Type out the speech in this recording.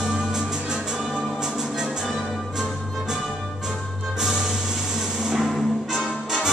(no speech)